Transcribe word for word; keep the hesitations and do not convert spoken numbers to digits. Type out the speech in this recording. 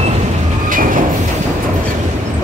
(no speech)